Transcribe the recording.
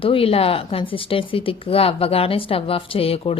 ఇలా కన్సిస్టెన్సీ థిక్గా అవ్వగానే స్టవ్ ఆఫ్ చేయకూడదు.